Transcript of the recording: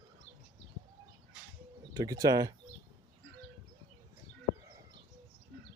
Take your time.